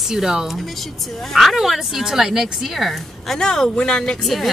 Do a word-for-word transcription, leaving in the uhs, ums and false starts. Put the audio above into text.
You though. I miss you too. I, I don't want to see you till like next year. I know, when our next Yeah. event.